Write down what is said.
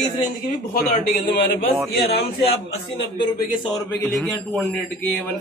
इस रेंज के भी बहुत आर्टिकल है हमारे पास। ये आराम से आप 80-90 रुपए के, 100 रुपए के लेके 200 के, 150।